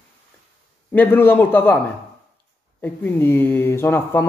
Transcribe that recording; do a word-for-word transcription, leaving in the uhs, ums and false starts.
Mi è venuta molta fame e quindi sono affamato.